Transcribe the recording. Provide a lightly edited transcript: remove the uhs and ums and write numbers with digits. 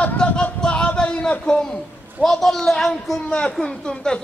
تقطع بينكم وضل عنكم ما كنتم.